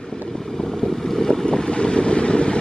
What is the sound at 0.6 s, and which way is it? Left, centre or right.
Boat, centre.